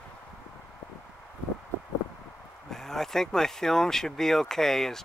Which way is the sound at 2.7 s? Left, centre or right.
Centre.